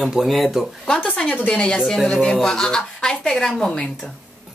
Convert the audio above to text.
En esto. ¿Cuántos años tú tienes ya haciéndole tiempo a este gran momento?